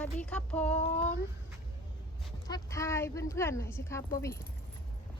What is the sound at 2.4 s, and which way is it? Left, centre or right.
Speech, centre.